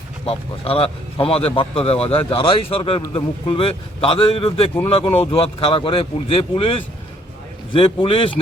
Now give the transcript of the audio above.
সারা সমাজে বার্তা দেওয়া যায়, যারাই সরকারের বিরুদ্ধে মুখ খুলবে তাদের বিরুদ্ধে কোনো না কোনো অজুহাত খাড়া করে যে পুলিশ।